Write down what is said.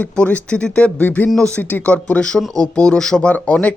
পরিস্থিতিতে বিভিন্ন city corporation ও পৌরসভার অনেক